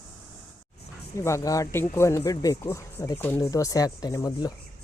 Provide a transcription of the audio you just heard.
ಇವಾಗ ಟಿಂಕುವನ್ನು ಬಿಡಬೇಕು. ಅದಕ್ಕೊಂದು ದೋಸೆ ಹಾಕ್ತೇನೆ ಮೊದಲು.